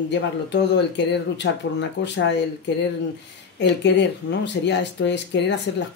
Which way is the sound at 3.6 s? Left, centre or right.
Left.